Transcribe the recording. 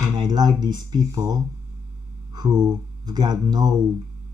And I like these people who've got no